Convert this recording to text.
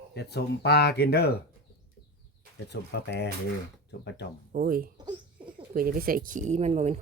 เฮ็ดส้มปลากินเด้อ เฮ็ดส้มปลาแปเด้ ส้มปลาจ่อม โอ้ย เพื่อจะไปใส่ขี้มันบ่แม่น